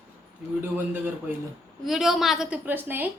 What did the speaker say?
Video बंद कर पहिलं. व्हिडिओ माझा तो प्रश्न आहे.